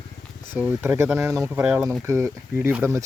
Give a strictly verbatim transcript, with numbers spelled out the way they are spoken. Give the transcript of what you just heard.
So ഇത്രയൊക്കെ തന്നെയാണ് നമുക്ക് പറയാനുള്ളത്. നമുക്ക് വീഡിയോ ഇവിടെ വെച്ച്.